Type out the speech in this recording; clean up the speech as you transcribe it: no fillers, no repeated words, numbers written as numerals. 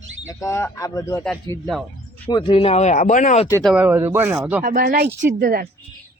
નકર આ બધું અત્યારે થયું જ ના હોય. શું થઈ ના હોય? આ બનાવો તે તમારે બધું બનાવો તો. આ બનાવી જ દાદા.